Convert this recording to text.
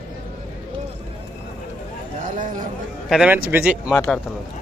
పెద్ద మనిషి బిజీ మాట్లాడుతున్నాను.